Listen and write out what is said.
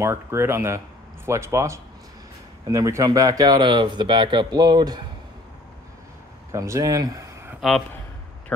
Marked grid on the FlexBoss. And then we come back out of the backup load, comes in, up,